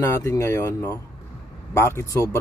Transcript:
Natin ngayon, no? Bakit sobrang